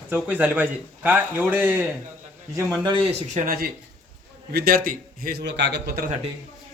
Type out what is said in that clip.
चौकशी झाली पाहिजे का एवढे जे मंडळी शिक्षणाची विद्यार्थी हे सगळं कागदपत्रासाठी.